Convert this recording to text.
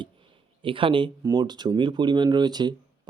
এখানে মোট জমির পরিমাণ রয়েছে।